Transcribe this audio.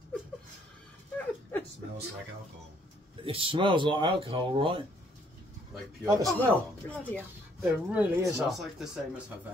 It smells like alcohol. It smells like alcohol, right? Like pure Have a smell. Bloody hell. It really is. It smells like the same as Havana.